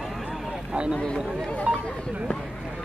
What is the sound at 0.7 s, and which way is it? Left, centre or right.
Speech, right.